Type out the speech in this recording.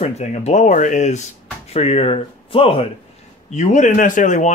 Thing. A blower is for your flow hood. You wouldn't necessarily want